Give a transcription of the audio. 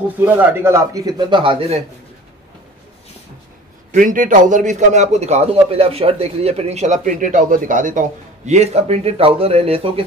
खूबसूरत आर्टिकल आपकी खिदमत में हाजिर है। प्रिंटेड ट्राउजर भी इसका मैं आपको दिखा दूंगा, पहले आप शर्ट देख लीजिए, फिर इंशाल्लाह प्रिंटेड ट्राउजर दिखा देता हूँ। ये इसका प्रिंटेड ट्राउजर है, लेसों के।